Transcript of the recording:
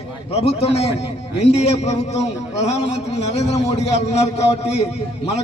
ప్రభుత్వమే ఎన్డీఏ ప్రభుత్వం. ప్రధానమంత్రి నరేంద్ర మోడీ గారు ఉన్నారు కాబట్టి మన.